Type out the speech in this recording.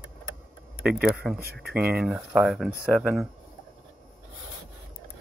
Big difference between 5 and 7.